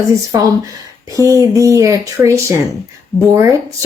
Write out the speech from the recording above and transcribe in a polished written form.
Is from pediatrician board.